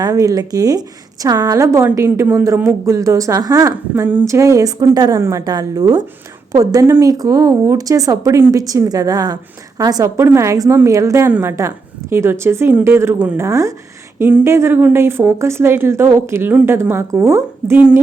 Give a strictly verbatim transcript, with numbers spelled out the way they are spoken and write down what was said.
వీళ్ళకి చాలా బాగుంటుంది. ఇంటి ముందర ముగ్గులతో సహా మంచిగా వేసుకుంటారనమాట వాళ్ళు. పొద్దున్న మీకు ఊడ్చే సప్పుడు వినిపించింది కదా, ఆ సప్పుడు మ్యాక్సిమం వీళ్ళదే అనమాట. ఇది వచ్చేసి ఇంటి ఎదురుగుండా. ఇంటి ఎదురుగుండా ఈ ఫోకస్ లైట్లతో ఒక ఇల్లు ఉంటుంది మాకు. దీన్ని.